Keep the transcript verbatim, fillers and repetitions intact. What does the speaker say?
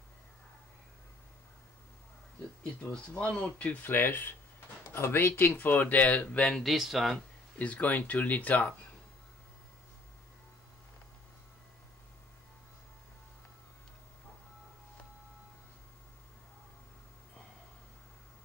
It was one or two flash, uh, waiting for the when this one is going to lit up.